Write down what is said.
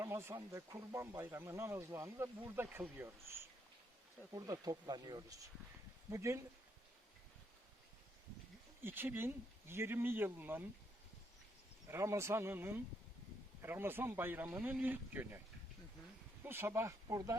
Ramazan ve Kurban Bayramı namazlarını da burada kılıyoruz. Burada toplanıyoruz. Bugün 2020 yılının Ramazan'ın, Ramazan Bayramı'nın ilk günü. Bu sabah burada.